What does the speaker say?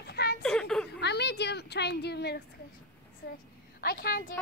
I can't. I'm gonna try and do a middle squish. I can't do.